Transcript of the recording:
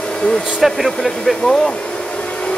We'll step it up a little bit more.